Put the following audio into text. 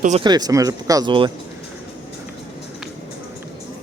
Закрився, ми вже показували.